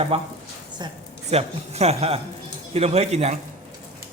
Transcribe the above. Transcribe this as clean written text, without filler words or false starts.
บปะ แซ่บ แซ่บ พี่ลำเพยกินหยัง